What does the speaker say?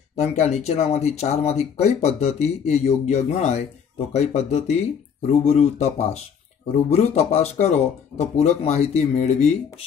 તો એમ કે આ નીચેનામાંથી ચારમાંથી કઈ પદ્ધતિ એ યોગ્ય ગણાય? તો કઈ પદ્ધતિ? રૂબરૂ તપાસ. રૂબરૂ તપાસ કરો તો પૂરક માહિતી મેળવી.